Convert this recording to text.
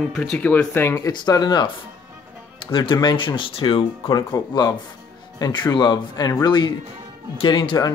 Particular thing, it's not enough. There are dimensions to quote-unquote love and true love, and really getting to